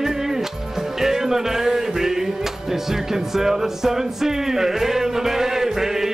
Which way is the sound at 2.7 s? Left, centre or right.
Centre.